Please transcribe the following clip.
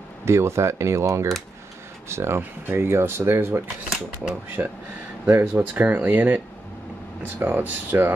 deal with that any longer. So there you go. So there's what, oh shit, there's what's currently in it. So it's